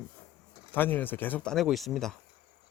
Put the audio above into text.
다니면서 계속 따내고 있습니다.